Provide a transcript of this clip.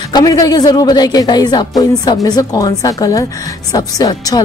Comment करके ज़रूर बताइए कि गाइस आपको इन सब में से कौन सा कलर सबसे अच्छा।